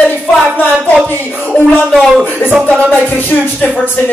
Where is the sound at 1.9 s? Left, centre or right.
Centre.